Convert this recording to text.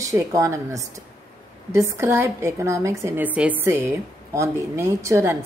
Economist, described economics in his essay on the nature and